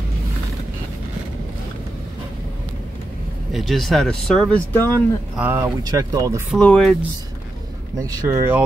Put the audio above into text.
It just had a service done. We checked all the fluids, make sure all